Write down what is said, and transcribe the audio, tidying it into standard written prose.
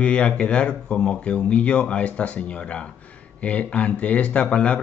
Voy a quedar como que humillo a esta señora. Ante esta palabra.